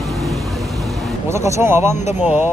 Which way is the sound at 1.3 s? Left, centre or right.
Centre.